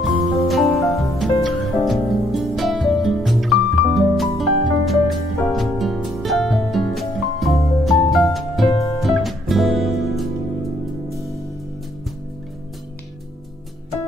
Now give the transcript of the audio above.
(no speech)